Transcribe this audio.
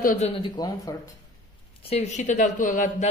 Tua zona di comfort. Sei uscita dal tuo